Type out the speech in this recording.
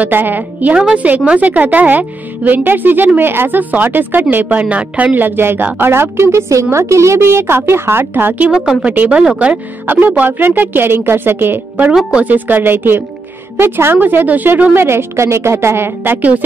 होता है। यहाँ वो सेगमा से कहता है विंटर सीजन में ऐसा शॉर्ट स्कर्ट नहीं पहनना, ठंड लग जाएगा। और अब क्योंकि सेगमा के लिए भी ये काफी हार्ड था कि वो कंफर्टेबल होकर अपने बॉयफ्रेंड का केयरिंग कर सके, पर वो कोशिश कर रही थी। फिर छांग उसे दूसरे रूम में रेस्ट करने कहता है ताकि उसे